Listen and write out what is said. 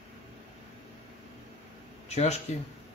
Чашки.